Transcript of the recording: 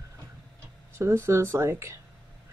So this is like